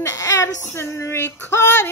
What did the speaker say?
Addison recording.